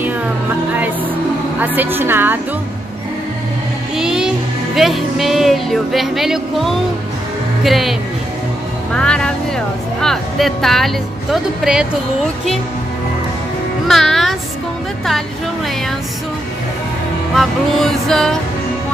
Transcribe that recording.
Mais acetinado e vermelho, vermelho com creme, maravilhoso. Ah, detalhes, todo preto o look, mas com detalhe de um lenço, uma blusa com